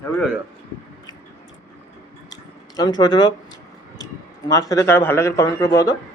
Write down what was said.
আমি ছোটো ছোটো মাছ খেতে কারো ভালো লাগে কমেন্ট করে বলো তো।